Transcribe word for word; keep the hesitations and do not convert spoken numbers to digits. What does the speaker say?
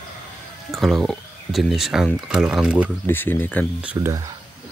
Kalau jenis ang kalau anggur di sini kan sudah.